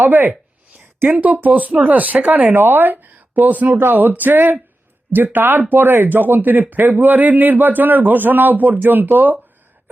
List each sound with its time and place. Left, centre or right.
0.0 s speech: right